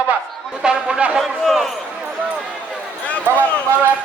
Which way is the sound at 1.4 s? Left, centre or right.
Centre.